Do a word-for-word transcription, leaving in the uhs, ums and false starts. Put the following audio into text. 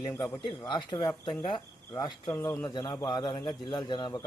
కాబట్టి రాష్ట్ర వ్యాప్తంగా రాష్ట్రంలో ఉన్న జనాభా ఆధారంగా జిల్లాల జనాభా.